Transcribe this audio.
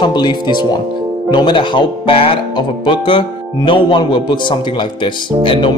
Can't believe this one. No matter how bad of a booker, no one will book something like this. And no